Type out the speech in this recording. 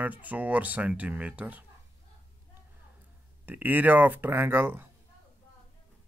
4 centi metre. تہٕ ایریا آف ٹرٛینٛگل۔